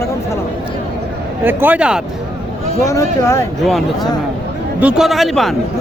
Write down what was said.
এটা কয় দাঁত? জোয়ান হচ্ছে ভাই। জোয়ান হচ্ছে না। দুধ কত খালি পান?